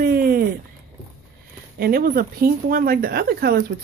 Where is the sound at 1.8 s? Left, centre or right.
Right.